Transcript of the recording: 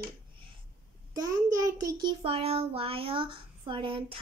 Then they're thinking for a while for them.